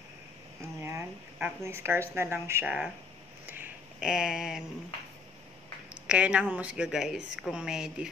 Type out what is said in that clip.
Ayan. Acne scars na lang siya. And, kaya na humusga guys kung may